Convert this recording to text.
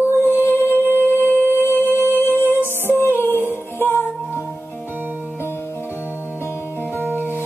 We see it yet.